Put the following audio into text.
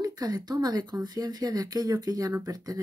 De toma de conciencia de aquello que ya no pertenece.